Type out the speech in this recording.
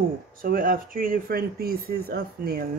So we have three different pieces of nail.